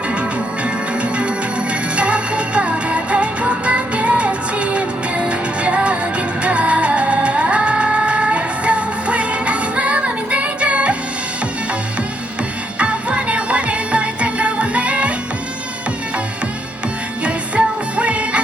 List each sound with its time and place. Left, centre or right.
2.0 s music: right
12.8 s music: right
17.2 s music: right